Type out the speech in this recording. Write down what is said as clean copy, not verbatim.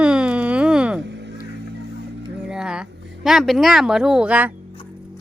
นี่นะคะ งามเป็นงามบ่ถูกอะ